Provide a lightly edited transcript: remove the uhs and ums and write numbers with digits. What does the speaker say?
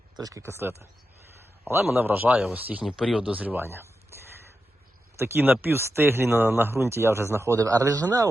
Трішки кислити. Але мене вражає ось їхній період дозрівання. Такі напівстиглі на ґрунті я вже знаходив Ерлі.